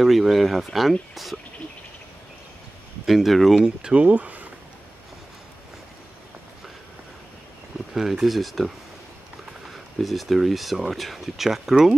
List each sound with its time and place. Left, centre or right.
0.0 s speech: centre
3.1 s speech: centre
3.6 s speech: centre
7.9 s speech: centre